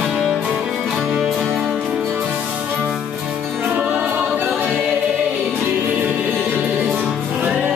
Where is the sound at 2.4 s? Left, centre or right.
Right.